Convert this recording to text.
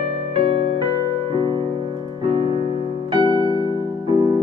(no speech)